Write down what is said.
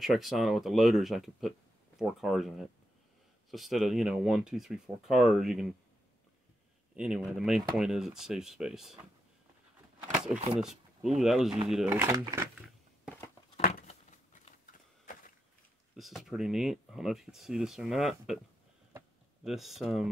Trexana with the loaders, I could put 4 cars in it. So instead of, you know, 1, 2, 3, 4 cars, you can... Anyway, the main point is it saves space. Let's open this. Ooh, that was easy to open. This is pretty neat. I don't know if you can see this or not, but this